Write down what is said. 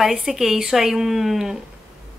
Parece que hizo ahí un...